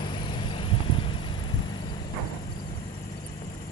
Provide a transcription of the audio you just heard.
(no speech)